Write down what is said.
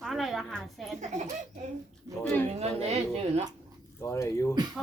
อะไรละ 500,000 มีเงินเด้ซื้อเนาะ ต่อได้อยู่